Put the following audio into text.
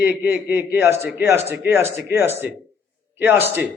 কে কে কে কে আসছে, কে আসছে, কে আসছে, কে আসছে, কে আসছে?